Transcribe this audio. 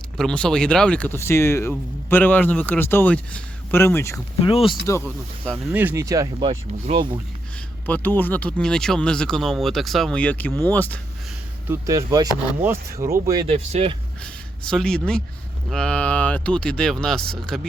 Примусова гідравліка, то всі переважно використовують перемичку. Плюс до того, ну, там нижні тяги бачимо, зроблені. Потужно, тут ні на чому не зекономили, так само, як і мост. Тут теж бачимо мост, грубо йде, все солідний. Тут іде в нас кабіна.